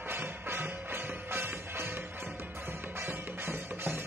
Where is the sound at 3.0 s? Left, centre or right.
Right.